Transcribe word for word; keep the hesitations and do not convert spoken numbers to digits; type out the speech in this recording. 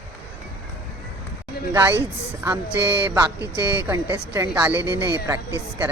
Guys, आमचे बाकीचे contestant आलेले नाही प्रॅक्टिस करायला.